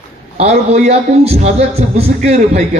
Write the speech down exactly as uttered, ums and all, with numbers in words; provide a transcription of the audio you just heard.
R bo yakung sajak se bwswk rwphaika.